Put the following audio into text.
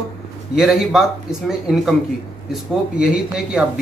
ये रही बात इसमें इनकम की, स्कोप यही थे कि आप।